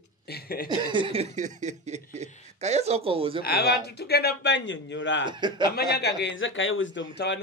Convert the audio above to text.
Kaye, sooka obuuze ku Abantu tugenda bannyonnyola. Amanya gange nze Kaye Wisdom, mutabani.